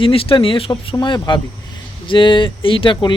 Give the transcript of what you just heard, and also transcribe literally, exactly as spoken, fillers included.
জিনিসটা নিয়ে সব সময় ভাবি যে এইটা করলে।